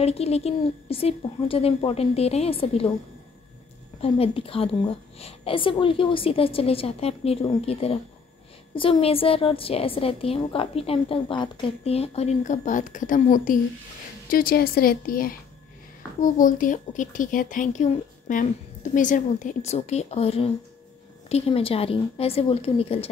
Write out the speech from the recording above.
लड़की, लेकिन इसे बहुत ज़्यादा इंपॉर्टेंट दे रहे हैं सभी लोग, पर मैं दिखा दूंगा। ऐसे बोल के वो सीधा चले जाता है अपने रूम की तरफ। जो मेजर और जैस रहती हैं वो काफ़ी टाइम तक बात करती हैं और इनका बात ख़त्म होती ही जो जैस रहती है वो बोलती है ओके ठीक है, thank you ma'am. तो मेजर बोलते हैं it's okay और ठीक है मैं जा रही हूँ, ऐसे बोल के वो निकल जाता।